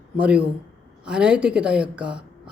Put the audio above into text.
మరియు అనైతికత యొక్క.